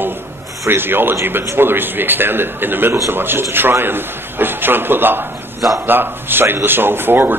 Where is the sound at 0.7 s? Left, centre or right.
Right.